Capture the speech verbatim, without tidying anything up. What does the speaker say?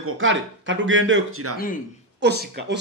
Kale katugendeyo ku kirala. Mm. Oscar.